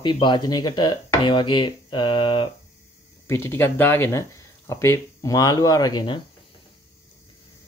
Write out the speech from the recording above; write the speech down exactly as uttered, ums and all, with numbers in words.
අපි භාජනයකට මේ වගේ පිටි ටිකක් දාගෙන අපේ මාළුව අරගෙන.